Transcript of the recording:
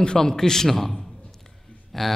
From Krishna.